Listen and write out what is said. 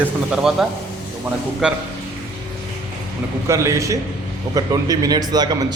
చేసుకున్న తర్వాత మన కుక్కర్లో వేసి ఒక 20 మినిట్స్ దాకా మంచి.